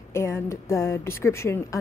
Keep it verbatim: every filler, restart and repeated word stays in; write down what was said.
And the description